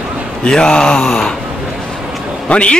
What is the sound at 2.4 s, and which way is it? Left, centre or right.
Speech, left.